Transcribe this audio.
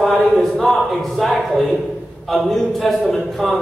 Is not exactly a New Testament concept.